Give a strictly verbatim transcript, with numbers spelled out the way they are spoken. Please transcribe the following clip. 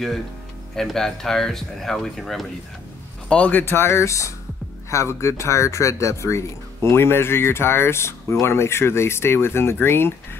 Good and bad tires and how we can remedy that. All good tires have a good tire tread depth reading. When we measure your tires, we want to make sure they stay within the green.